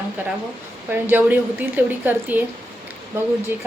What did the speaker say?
करावं, पण जेवढी होतील तेवढी करते. बघू जी.